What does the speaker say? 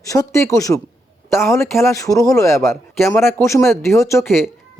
সত্যিই কুসুম, তাহলে খেলা শুরু হলো এবার। ক্যামেরা কুসুমের দৃঢ় চোখে।